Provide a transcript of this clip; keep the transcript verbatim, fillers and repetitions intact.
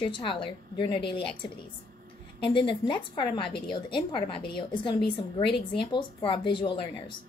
Your toddler during their daily activities. And then the next part of my video, the end part of my video, is gonna be some great examples for our visual learners.